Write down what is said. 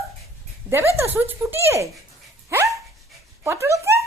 দেবে তো সুচ ফুটিয়ে? হ্যাঁ, পটলকে।